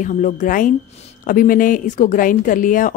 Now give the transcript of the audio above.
हम लोग ग्राइंड। अभी मैंने इसको ग्राइंड कर लिया।